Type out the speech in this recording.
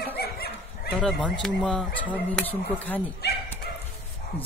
तर भन्छु म छ मेरो सुनको खानी।